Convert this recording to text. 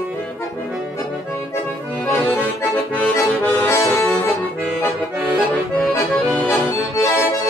(no speech)